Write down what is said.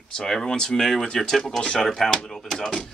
So everyone's familiar with your typical shutter panel that opens up.